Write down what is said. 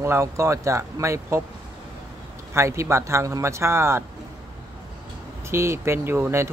เราก็จะไม่พบ ภัยพิบัติทางธรรมชาติ ที่เป็นอยู่ใน